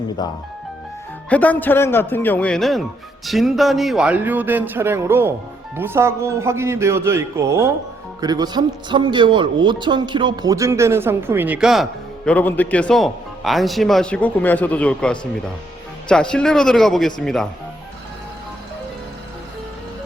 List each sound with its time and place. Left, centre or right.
0.2 s speech: centre
1.3 s speech: centre